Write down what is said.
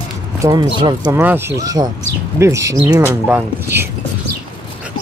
Tomislav Tomašević, bivši Milan Bandić.